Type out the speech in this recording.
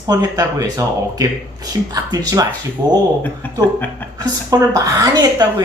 했다고 해서 어깨 힘 빡 들지 마시고 또 스폰을 많이 했다고.